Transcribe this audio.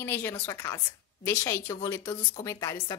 Energia na sua casa? Deixa aí que eu vou ler todos os comentários, tá?